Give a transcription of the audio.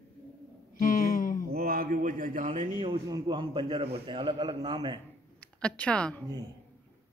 ठीक है, वो आगे वो जाले नहीं है, उसमें उनको हम बंजारा बोलते हैं, अलग अलग नाम है। अच्छा। जी।